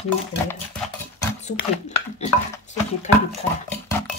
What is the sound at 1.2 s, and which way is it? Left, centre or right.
Speech, centre.